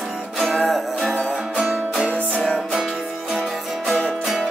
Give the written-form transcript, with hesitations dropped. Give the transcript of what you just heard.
Explicar esse amor que vinha de dentro.